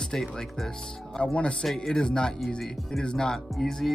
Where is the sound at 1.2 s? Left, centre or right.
Left.